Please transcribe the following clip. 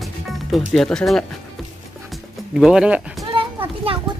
Tuh di atas ada nggak? Di bawah ada nggak? Udah, tapi nyangkut.